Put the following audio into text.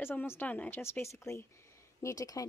It's almost done. I just basically need to kind